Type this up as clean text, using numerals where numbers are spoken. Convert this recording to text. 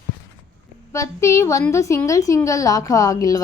ಬತ್ತಿ ಒಂದು single single ಹಾಕೋ ಆಗಿಲ್ವ.